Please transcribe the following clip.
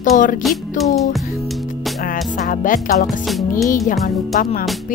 Tour gitu. Nah, sahabat kalau kesini jangan lupa mampir.